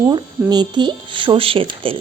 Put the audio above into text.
গুড়, মেথি, সর্ষের তেল।